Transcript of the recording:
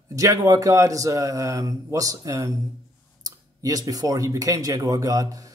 Jaguar God is was years before he became Jaguar God.